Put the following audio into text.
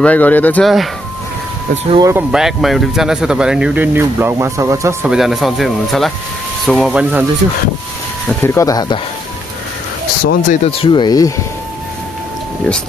By गरेर छ। Welcome back my YouTube channel. So तपाईँलाई new day new भ्लगमा स्वागत छ। सबैजना सन्चै हुनुहुन्छ होला। सो म पनि सन्चै छु। फेरि कता त सन्चै त छु है। यस्तो।